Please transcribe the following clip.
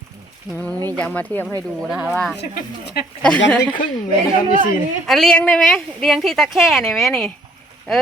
ลุงนี่จะเอามาเทียบให้ดูนะคะว่า ยังไม่ครึ่งเลยนะครับ FC อ่ะเรียงได้ไหมเรียงที่ตะแคร่นี่ไหมนี่